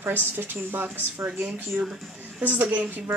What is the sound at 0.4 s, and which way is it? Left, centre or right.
Speech, right.